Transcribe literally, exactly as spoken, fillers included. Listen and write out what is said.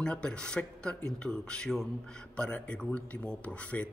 Una perfecta introducción para El último profeta.